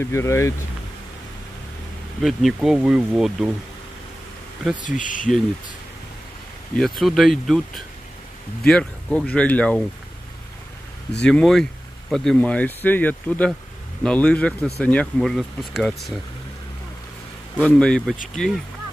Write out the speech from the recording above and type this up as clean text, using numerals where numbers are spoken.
Набирает родниковую воду. Просвещенец. И отсюда идут вверх Кок-Жайляу. Зимой поднимаешься, и оттуда на лыжах, на санях можно спускаться. Вон мои бачки.